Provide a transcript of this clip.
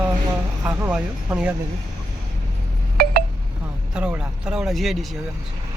આ શું આવ્યું મને યાદ નથી. હા, તરવડા, તરવડા જીઆઈડીસી હવે આવશે.